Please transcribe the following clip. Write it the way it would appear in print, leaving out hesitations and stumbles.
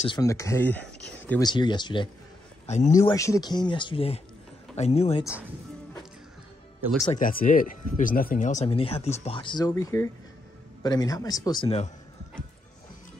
This is from the K. It was here yesterday. I knew I should have came yesterday. I knew it. It looks like that's it. There's nothing else. I mean, they have these boxes over here, but I mean, how am I supposed to know?